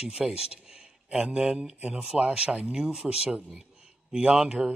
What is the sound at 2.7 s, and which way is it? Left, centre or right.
Speech, centre.